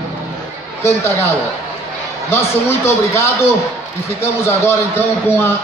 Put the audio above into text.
Cantagalo. Nosso muito obrigado e ficamos agora então com a